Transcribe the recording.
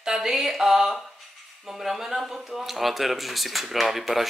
Tady a mám ramena potom. Ale to je dobře, že jsi přibrala, vypadáš.